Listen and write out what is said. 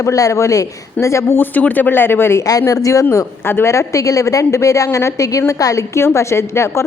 പിള്ളേരെ പോലെ, എന്ന് വെച്ചാൽ ബൂസ്റ്റ് കുടിച്ച പിള്ളേരെ പോലെ എനർജി വന്നു. അതുവരെ ഒറ്റയ്ക്കല്ലേ, ഇവർ രണ്ടുപേരും അങ്ങനെ ഒറ്റയ്ക്ക് ഇരുന്ന് കളിക്കും. പക്ഷേ.